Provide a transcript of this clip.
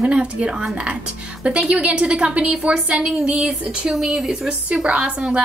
I'm gonna have to get on that. But thank you again to the company for sending these to me. These were super awesome. I'm glad